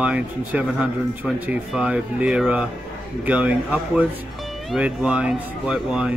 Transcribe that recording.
Wines from 725 lira going upwards, red wines, white wines.